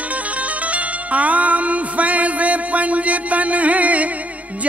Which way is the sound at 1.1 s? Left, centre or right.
Right.